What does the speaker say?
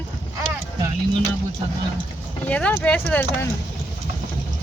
களிமண்ணா போச்சு. ஏதோ பேசு தர்சன்.